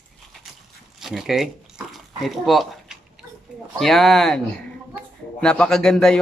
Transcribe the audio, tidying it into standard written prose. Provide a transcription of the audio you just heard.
Okay? Ito po. Yan. Napakaganda.